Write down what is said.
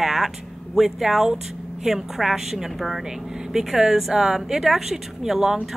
That without him crashing and burning, because it actually took me a long time.